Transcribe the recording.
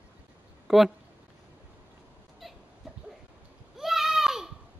Go on. Yay!